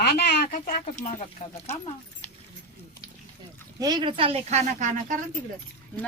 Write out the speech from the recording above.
ना कसा आकत मागत खाता खा ना. हे इकडे चाललंय खाना खाना करा ना तिकडं.